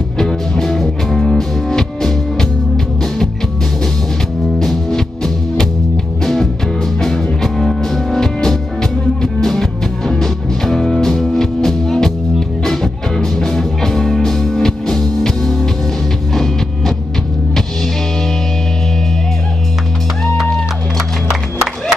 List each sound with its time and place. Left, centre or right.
0.2 s music: centre
4.6 s music: centre